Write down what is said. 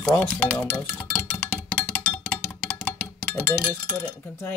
Frosting almost. And then just put it in containers.